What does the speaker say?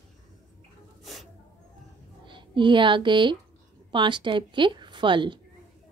ये आ गए 5 टाइप के फल।